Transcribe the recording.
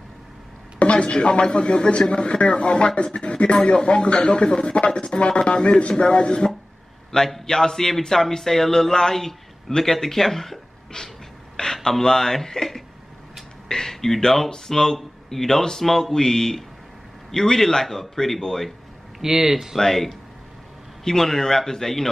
Nice. I might fuck your bitch in a pair of rice. Get on your own, cause I don't pick up spice. I'm made it that I just. Like, y'all see every time you say a little lie, he look at the camera. I'm lying. You don't smoke weed. You really like a pretty boy. Yes. Like, he one of the rappers that, you know,